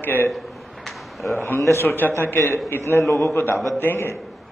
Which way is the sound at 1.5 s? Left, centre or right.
Left.